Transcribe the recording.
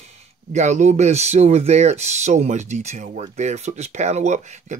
Got a little bit of silver there. So much detail work there. Flip this panel up. You got